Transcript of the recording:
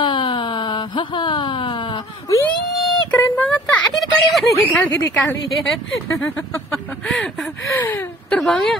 Haha. Wih, keren banget, Kak. Dikali. Terbangnya.